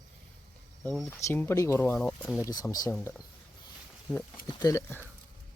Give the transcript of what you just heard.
അതുകൊണ്ട് ചിമ്പടി കുറവാണോ എന്നൊരു സംശയമുണ്ട്. ഇത് വിത്തേൽ.